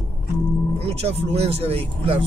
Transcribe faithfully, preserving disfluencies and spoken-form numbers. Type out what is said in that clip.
Mucha afluencia vehicular.